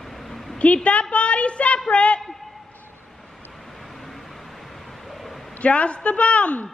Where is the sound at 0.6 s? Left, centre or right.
Left.